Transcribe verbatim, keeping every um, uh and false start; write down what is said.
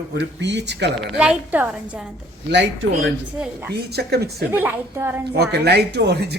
ഒരു പീച്ച് കളറാണ്. Light orange ആണിത്. Light orange. Peach അല്ല. പീച്ചൊക്കെ മിക്സ്. ഇത് light orange. Okay, light orange.